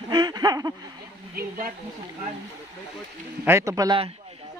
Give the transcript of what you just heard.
Gubat, musukan. Ay, ito pala.